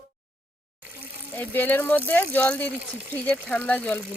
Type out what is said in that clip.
এই বেলের মধ্যে জল দিয়ে দিচ্ছি, ফ্রিজের ঠান্ডা জল।